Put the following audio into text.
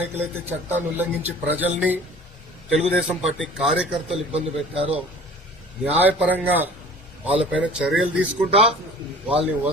నాయకులైతే చట్టాన్ని ఉల్లంఘించి ప్రజల్ని, తెలుగుదేశం పార్టీ కార్యకర్తలు ఇబ్బంది పెట్టారో న్యాయపరంగా వాళ్ళపైన చర్యలు తీసుకుంటా వాళ్ళని.